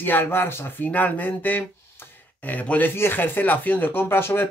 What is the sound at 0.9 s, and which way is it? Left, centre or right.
Speech, left.